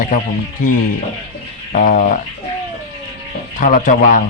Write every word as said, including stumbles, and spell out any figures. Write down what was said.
นะครับผมที่ เอ่อ ถ้าเราจะวาง